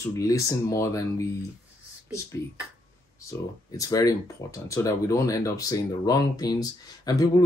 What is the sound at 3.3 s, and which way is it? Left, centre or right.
Speech, centre.